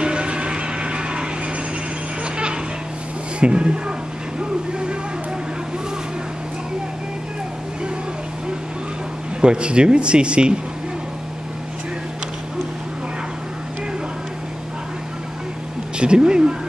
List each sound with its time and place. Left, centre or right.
0.0 s vehicle: right
2.3 s a sound: right
3.3 s speech: right
4.4 s vehicle: right
9.4 s speech: right
16.0 s speech: right